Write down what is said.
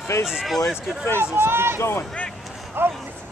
Phases, boys. Good phases. Keep going.